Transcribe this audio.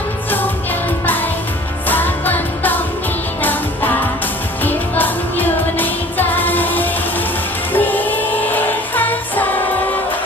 สูงเกินไป สักวันต้องมีน้ำตา ผิดหวังอยู่ในใจ มีแค่เธอ